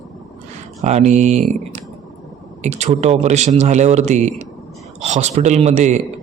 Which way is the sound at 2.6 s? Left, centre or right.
Right.